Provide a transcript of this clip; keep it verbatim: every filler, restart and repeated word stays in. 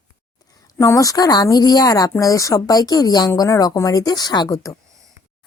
নমস্কার, আমি রিয়া আর আপনাদের সবাইকে রিয়াঙ্গনা রকমারিতে স্বাগত।